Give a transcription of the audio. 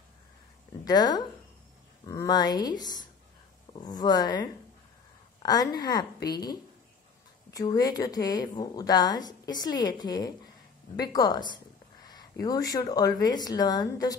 The mice were unhappy, चूहे जो थे वो उदास इसलिए थे, because you should always learn the